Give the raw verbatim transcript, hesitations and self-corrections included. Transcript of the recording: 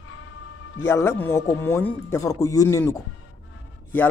Yàlla moo ko mooñ, defar ko, yónnee nu ko.